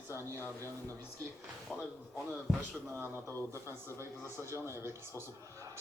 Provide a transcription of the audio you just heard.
Ani Adriany Nowickiej. One weszły na tą defensywę i w zasadzie one w jakiś sposób.